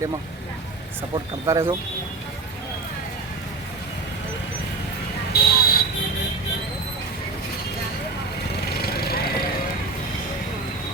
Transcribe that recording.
એમાં સપોર્ટ કરતા રહેજો.